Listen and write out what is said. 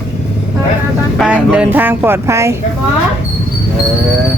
ไปเดินทางปลอดภัย เออ